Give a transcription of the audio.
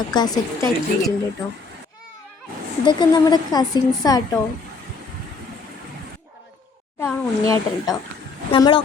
ഒക്കെ സെറ്റാക്കിയിട്ടുണ്ട് കേട്ടോ. ഇതൊക്കെ നമ്മുടെ കസിൻസാട്ടോ. ഇതാണ് ഉണ്ണിയേട്ടൻ കേട്ടോ. നമ്മൾ.